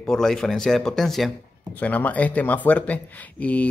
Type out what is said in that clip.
Por la diferencia de potencia. Suena más este más fuerte y